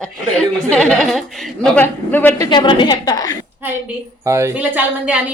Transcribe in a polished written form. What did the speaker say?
నువ్వు పెట్టు కెమెరా నీ హెట్ట. హాయ్ అండి. హాయ్. మీలో చాలా మంది అనిల్.